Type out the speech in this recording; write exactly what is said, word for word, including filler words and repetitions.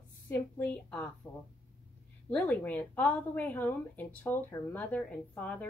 Simply awful. Lily ran all the way home and told her mother and father.